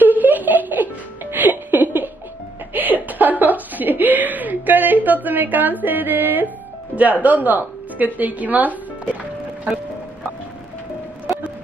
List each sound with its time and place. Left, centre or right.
0.0 s music: right
2.7 s chuckle: right
7.0 s a woman's voice: right